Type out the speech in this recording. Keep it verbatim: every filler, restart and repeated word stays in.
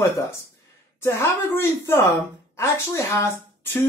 With us. To have a green thumb actually has two